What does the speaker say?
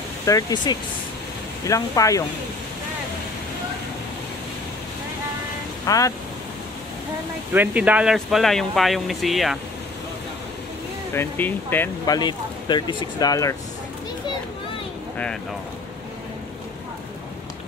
36. Ilang payong? At $20 pala yung payong ni Sia. 20, 10, bali $36. This is mine. Ayan, oh.